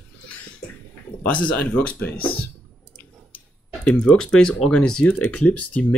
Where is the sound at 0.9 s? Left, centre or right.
Centre.